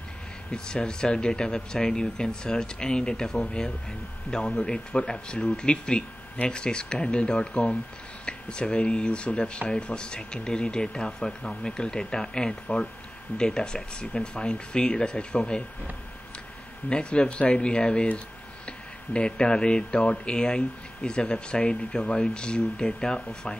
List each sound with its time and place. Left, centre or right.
0.5 s speech: centre
16.9 s speech: left